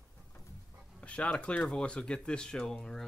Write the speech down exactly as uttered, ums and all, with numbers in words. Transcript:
A shot of clear voice will get this show on the road.